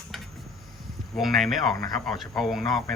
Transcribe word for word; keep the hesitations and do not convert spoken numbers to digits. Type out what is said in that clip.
วงในไม่ออกนะครับ ออกเฉพาะวงนอกไม่